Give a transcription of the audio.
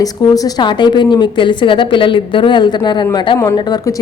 Schools start అయిపోయింది మీకు తెలుసు కదా, పిల్లలు ఇద్దరు వెళ్తున్నారనమాట. మొన్నటి వరకు.